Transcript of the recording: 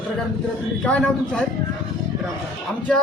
पत्रकार मित्र, तुम्ही काय नाव तुमचं आहे? आमच्या.